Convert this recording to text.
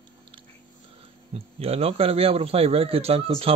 You're not going to be able to play records, Uncle Tom.